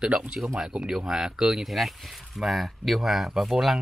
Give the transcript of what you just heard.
Tự động chứ không phải cụm điều hòa cơ như thế này. Và điều hòa và vô lăng.